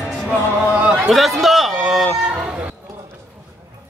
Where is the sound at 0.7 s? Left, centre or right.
Centre.